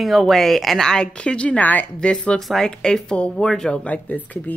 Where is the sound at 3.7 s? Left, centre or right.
Left.